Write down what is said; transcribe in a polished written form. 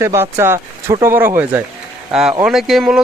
বাচ্চা ছোট বড় হয়ে যায়। অনেকেই মূলত।